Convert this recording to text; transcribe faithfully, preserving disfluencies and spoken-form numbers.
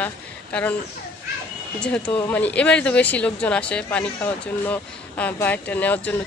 কারণ যেহেতু মানে এবারে তো বেশি লোকজন আসে পানি খাওয়ার জন্য বা একটা নেওয়ার জন্য।